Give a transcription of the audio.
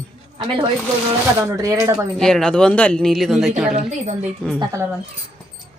ಆಮೇಲೆ white gold ಒಳಗೆ ಅದಾವ ನೋಡ್ರಿ, ಎರಡು ಅದಾವ ಇನ್ನ. ಎರಡು, ಅದು ಒಂದು, ಅಲ್ಲಿ ನೀಲಿದೊಂದು ಐತಿ. ಕಲರ್ ಒಂದು, ಇದೊಂದು ಐತಿ ಪಿಸ್ತಾ ಕಲರ್ ಒಂದು.